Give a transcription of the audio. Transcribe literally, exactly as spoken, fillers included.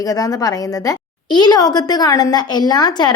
എന്ന് പറയുന്നത്. ഈ ലോകത്ത് കാണുന്ന എല്ലാ ചര.